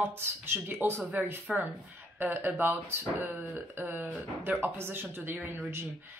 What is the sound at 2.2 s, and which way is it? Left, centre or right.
Speech, right.